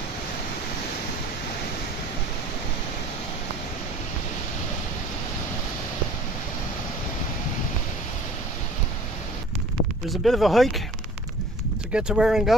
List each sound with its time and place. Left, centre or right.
10.0 s speech: centre
11.9 s speech: centre